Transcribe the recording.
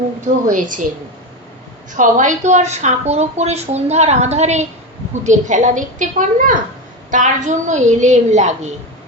মুগ্ধ হয়েছেন। সবাই তো আর সাঁকোর ওপরে সন্ধ্যার আঁধারে ভূতের খেলা দেখতে পান না, তার জন্য এলেম লাগে।